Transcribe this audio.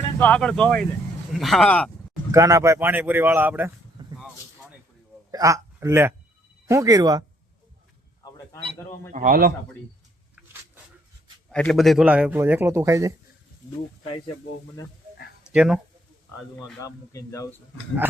તો આગળ ધોવાઈ જાય. હા, કાનાભાઈ પાણીપુરી વાળા આપણે. આ લે, શું કર્યું આ? આપણે કામ કરવામાં હાલો. પડી. એટલે બધી ધોલા એકલો એકલો તું ખાઈ જાય. દુઃખ થાય છે બહુ મને. કેનું? આજ હું આ ગામ મૂકીને જાઉં છું.